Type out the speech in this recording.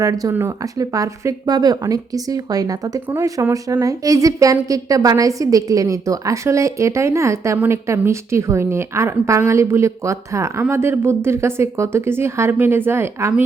জন্য আসলে পারফেক্টভাবে অনেক কিছুই হয় না, তাতে কোনো সমস্যা নাই। এই যে প্যানকেকটা বানাইছি দেখলেনই তো, আসলে এটাই না তেমন একটা মিষ্টি হয়নি। আর বাঙালি বলে কথা, আমাদের বুদ্ধির কাছে কত কিছু হার মেনে যায়। আমি।